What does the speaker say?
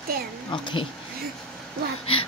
10. Okay. What?